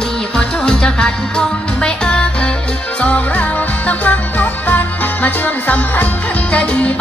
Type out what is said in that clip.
นี่ขอจงจะขัดข้องไม่เออสองเราต้องพลังพบกันมาเชื่อมสัมพันธ์กันจะดี.